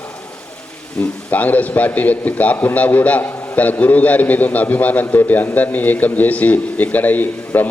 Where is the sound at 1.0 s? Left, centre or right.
Centre.